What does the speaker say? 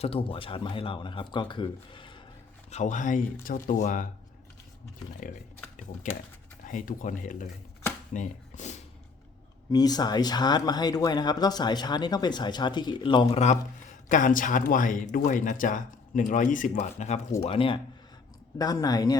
จ้าตัวหัวชาร์จมาให้เรานะครับ ก็คือ เขาให้เจ้าตัว อยู่ไหนเอ่ย เดี๋ยวผมแกะให้ทุกคนเห็นเลย นี่ มีสายชาร์จมาให้ด้วยนะครับแล้วสายชาร์จนี่ต้องเป็นสายชาร์จที่รองรับการชาร์จไวด้วยนะจ๊ะ 120 วัตต์นะครับ หัวเนี่ย ด้านในเนี่ย